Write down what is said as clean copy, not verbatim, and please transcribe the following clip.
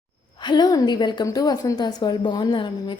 Hello అండి, welcome to Vasantha's world. బాగున్నారా? మేమైతే